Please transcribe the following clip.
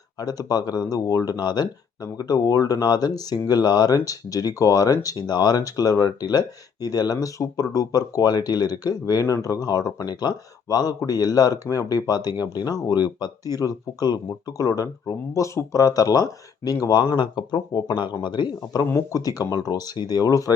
அடுத்து பார்க்குறது வந்து ஓல்டு நாதன். நம்மக்கிட்ட ஓல்டு நாதன், சிங்கிள் ஆரஞ்சு, ஜெடிகோ ஆரஞ்சு, இந்த ஆரஞ்சு கலர் வெரைட்டியில் இது எல்லாமே சூப்பர் டூப்பர் குவாலிட்டியில் இருக்குது. வேணுன்றவங்க ஆர்டர் பண்ணிக்கலாம். வாங்கக்கூடிய எல்லாருக்குமே அப்படியே பார்த்தீங்க அப்படின்னா ஒரு 10-20 பூக்கள் மொட்டுக்களுடன் ரொம்ப சூப்பராக தரலாம். நீங்கள் வாங்கினதுக்கப்புறம் ஓப்பன் ஆகிற மாதிரி. அப்புறம் மூக்குத்தி கமல் ரோஸ், இது எவ்வளோ?